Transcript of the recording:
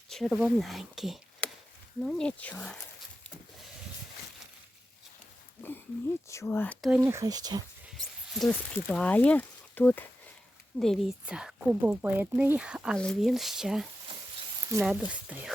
Червоненький. Ну нічого. Нічого, той нехай ще доспіває. Тут, дивіться, кубовидний, але він ще не достиг.